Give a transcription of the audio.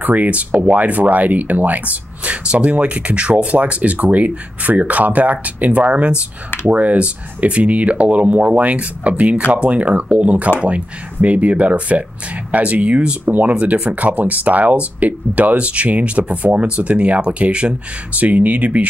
Creates a wide variety in lengths. Something like a ControlFlex is great for your compact environments, whereas if you need a little more length, a beam coupling or an Oldham coupling may be a better fit. As you use one of the different coupling styles, it does change the performance within the application, so you need to be